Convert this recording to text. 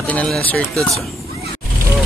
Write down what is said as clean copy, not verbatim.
Tingnan lang Sir Toots. Oh.